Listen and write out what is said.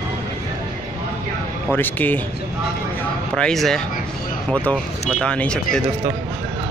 और इसकी प्राइस है वो तो बता नहीं सकते दोस्तों।